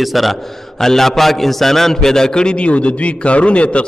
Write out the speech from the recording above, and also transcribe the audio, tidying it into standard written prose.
سره الله پاک انسانان پیدا کړي دي او د دوی کارونه.